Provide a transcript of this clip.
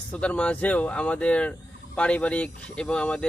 ব্যস্ততার মাঝেও আমাদের পারিবারিক এবং আমাদের।